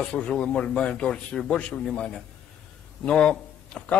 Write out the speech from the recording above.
Заслужила, может быть, в моем творчестве больше внимания. Но в